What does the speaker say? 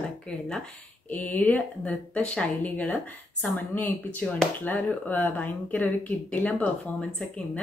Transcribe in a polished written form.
ഒക്കെയുള്ള 7 നൃത്ത ശൈലികൾ സമന്വയിപ്പിച്ചു കൊണ്ടിട്ടുള്ള ഒരു ഭയങ്കര ഒരു കിടിലം പെർഫോമൻസ് ഒക്കെ ഇന്ന്.